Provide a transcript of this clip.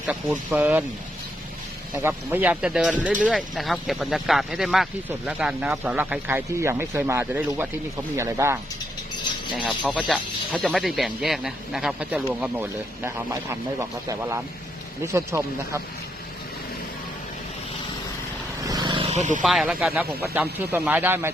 ตระกูลเฟิร์น นะครับ ผมพยายามจะเดินเรื่อยๆนะครับ เก็บบรรยากาศให้ได้มากที่สุดแล้วกันนะครับสำหรับใครๆที่ยังไม่เคยมาจะได้รู้ว่าที่นี่เขามีอะไรบ้าง นะครับเขาจะไม่ได้แบ่งแยกนะครับเขาจะรวมกันหมดเลยนะครับ ไม้พันธุ์ไม่บอกครับแต่ว่าร้านอันนี้ชวนชมนะครับ เพื่อนดูป้ายเอาแล้วกันนะ ผมก็จำชื่อต้นไม้ได้ไหม